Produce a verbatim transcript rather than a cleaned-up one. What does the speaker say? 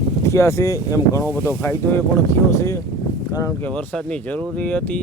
થયા છે. એમ ઘણો બધો ફાયદો એ પણ થયો છે, કારણ કે વરસાદની જરૂરી હતી.